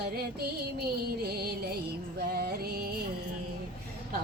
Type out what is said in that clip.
మీరేలయింవరే.